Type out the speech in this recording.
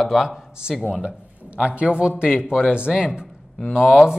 À segunda. Aqui eu vou ter, por exemplo, 9.